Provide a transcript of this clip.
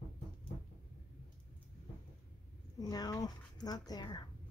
No, not there.